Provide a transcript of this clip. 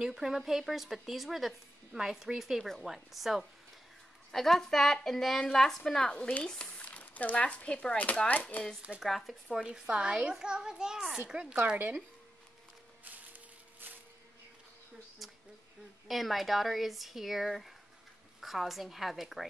New Prima papers, but these were my three favorite ones. So I got that, and then last but not least, the last paper I got is the Graphic 45 Secret Garden. And my daughter is here causing havoc right